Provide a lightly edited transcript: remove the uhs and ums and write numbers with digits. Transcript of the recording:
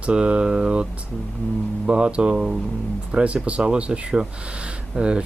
От багато в пресі писалося, що